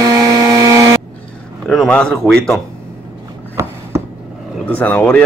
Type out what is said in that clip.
Miren nomás el juguito. De zanahoria.